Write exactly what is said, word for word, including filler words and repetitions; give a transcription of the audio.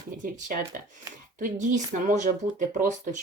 Дівчата. Тут дійсно може бути просто.